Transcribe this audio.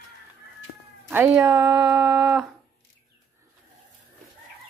Ayo.